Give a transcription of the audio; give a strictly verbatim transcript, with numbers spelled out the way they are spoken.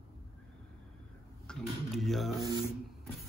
Kemudian.